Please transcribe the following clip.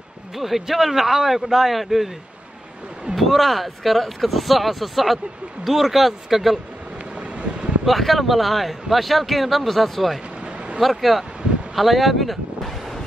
Jabal maxaa waay ku dhahayaan dhoodi buuraha iska sosocod duurkaas iska gal, wax kale ma lahaaye. Baashaalkeena dhanba saas waaye. Marka hala yaabina.